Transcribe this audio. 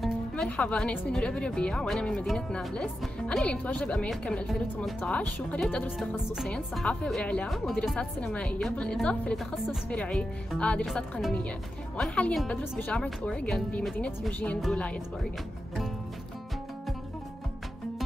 مرحبا، أنا اسمي نور أبو ربيع وأنا من مدينة نابلس. أنا اللي متواجدة بأمريكا من 2018، وقررت أدرس تخصصين: صحافة وإعلام ودراسات سينمائية، بالإضافة لتخصص فرعي دراسات قانونية. وأنا حاليا بدرس بجامعة أوريغون بمدينة يوجين بولاية أوريغون.